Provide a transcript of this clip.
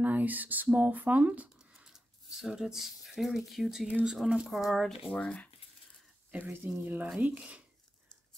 Nice small font. So that's very cute to use on a card or everything you like.